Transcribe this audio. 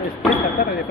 Esta tarde.